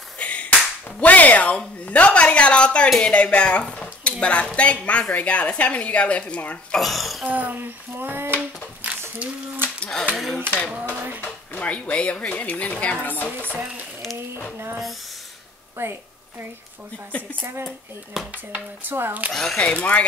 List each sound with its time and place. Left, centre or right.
0.2 s clapping: left
1.0 s a woman's voice: left
6.7 s speech: centre
7.2 s child singing: right
9.2 s speech: right
10.1 s speech: centre
11.5 s a woman's voice: left
15.8 s a woman's voice: right
18.2 s speech: centre
18.9 s child singing: right
19.3 s speech: centre
19.6 s a woman's voice: left